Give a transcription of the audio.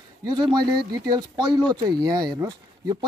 यो चाहिँ मैले डिटेल्स पहिलो चाहिँ यहाँ हेर्नुहोस्, यो।